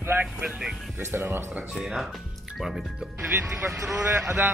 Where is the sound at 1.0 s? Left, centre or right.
Right.